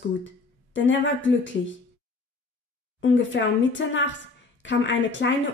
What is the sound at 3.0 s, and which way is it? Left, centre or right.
A woman's voice, left.